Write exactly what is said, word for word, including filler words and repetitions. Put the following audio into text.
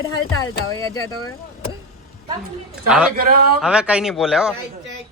હાલતા હાલતા હોય જતા હોય. હવે કઈ નહીં બોલે હો.